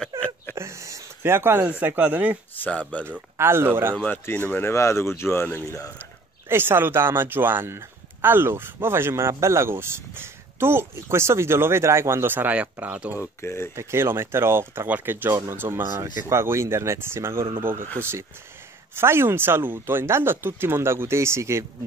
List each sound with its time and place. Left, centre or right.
0.1 s a sound: right
0.6 s speech: right; by 2.3 s centre
2.5 s speech: centre
3.1 s a man's voice: right
3.9 s speech: centre
6.5 s a man's voice: right
13.2 s speech: left
13.7 s a man's voice: right
18.9 s speech: right